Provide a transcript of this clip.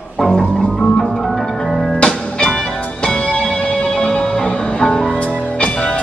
(no speech)